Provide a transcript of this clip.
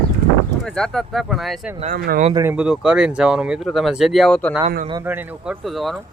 અમે જાતા જ હતા, પણ આ છે ને નામની નોંધણી બધું કરીને જવાનું મિત્રો. તમે જેદી આવો તો નામની નોંધણી એવું કરતું જવાનું.